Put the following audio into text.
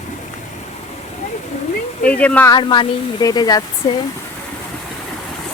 এই যে মা আর মানি হেঁটে হেঁটে যাচ্ছে।